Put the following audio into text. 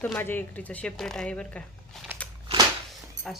तर माझ्या एकटीचं सेपरेट आहे बरं का.